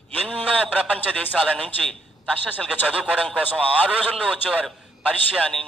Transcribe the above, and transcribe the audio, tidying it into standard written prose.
ఎన్నో ప్రపంచ దేశాల నుంచి తక్షశిలకి చదువుకోవడం కోసం ఆ రోజుల్లో వచ్చేవారు. పర్షియా నుంచి.